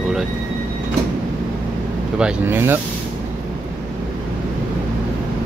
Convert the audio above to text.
Rồi. Cho bài hình lên đó.